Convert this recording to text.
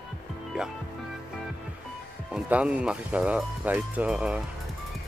Ja. Und dann mache ich weiter.